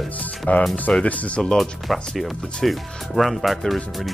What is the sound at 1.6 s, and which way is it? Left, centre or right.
Speech, centre.